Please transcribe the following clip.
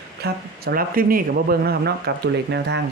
ครับสำหรับคลิปนี้กับบ่เบิงนะครับเนาะกับตัวเลขแนวทาง